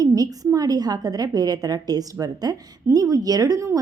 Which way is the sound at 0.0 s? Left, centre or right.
Right.